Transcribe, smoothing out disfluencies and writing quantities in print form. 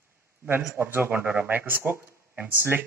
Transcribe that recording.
Then observe under a microscope and select.